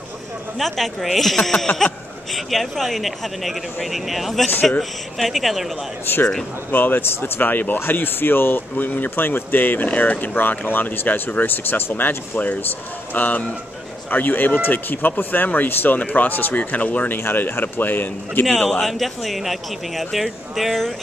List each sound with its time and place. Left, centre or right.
0.6 s speech: centre
6.7 s speech: left
17.2 s speech: left
18.6 s a man's voice: centre
18.9 s speech: centre